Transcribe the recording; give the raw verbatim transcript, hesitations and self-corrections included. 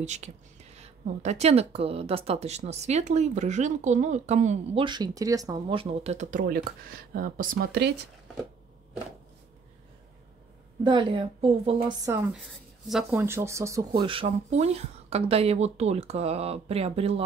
Вот. Оттенок достаточно светлый, в рыжинку. Ну, кому больше интересно, можно вот этот ролик посмотреть. Далее по волосам закончился сухой шампунь. Когда я его только приобрела,